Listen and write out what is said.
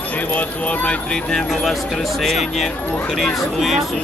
Životvorno i tridnevno vaskrsenje u Hristu Isusu.